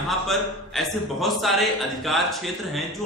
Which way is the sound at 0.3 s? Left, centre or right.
Centre.